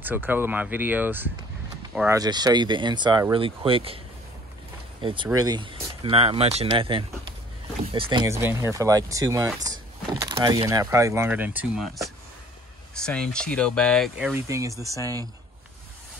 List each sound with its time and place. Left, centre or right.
0.0 s speech: centre
5.0 s speech: centre